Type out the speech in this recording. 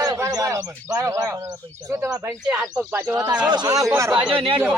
પૈસા આલો મને. બારો, બારો. શું તમારા ભાઈ છે હાથ પગ બાજો હતા? શું, બાજો નેટ.